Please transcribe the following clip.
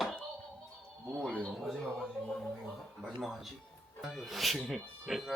뭐 먹을래요? 마지막 한식 뭐 먹는 마지막 한식?